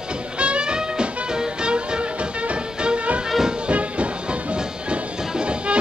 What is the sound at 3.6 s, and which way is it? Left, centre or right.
Music, right.